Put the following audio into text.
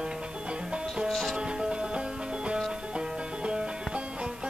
(no speech)